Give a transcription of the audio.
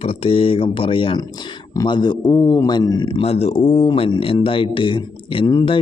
പ്രത്യേകം പറയാണ്. മദ്ഊമൻ, മദ്ഊമൻ എന്തായിട്ട്?